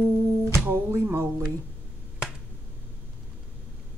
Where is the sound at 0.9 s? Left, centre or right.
Right.